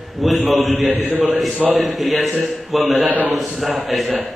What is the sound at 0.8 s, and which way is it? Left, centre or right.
Speech, right.